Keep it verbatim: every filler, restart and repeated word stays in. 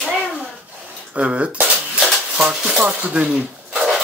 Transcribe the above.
Var mı? Evet. Farklı farklı deneyim.